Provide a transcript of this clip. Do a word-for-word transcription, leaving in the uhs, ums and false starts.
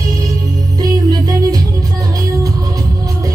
प्रेम रतन धन पायो।